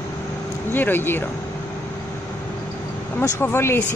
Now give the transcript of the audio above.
Γύρω γύρω. Θα μοσχοβολήσει.